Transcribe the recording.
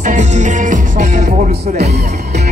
Chanson d'été, c'est une chanson pour le soleil.